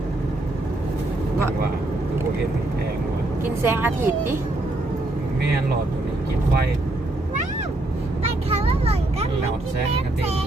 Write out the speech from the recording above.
จังว่าคือบ่เห็นแพงว่ะ กินแสงอาทิตย์ดิ แม่นหลอดตัวนี้กินไฟ ไปเขาว่าหล่นก็ หลอดแสงอาทิตย์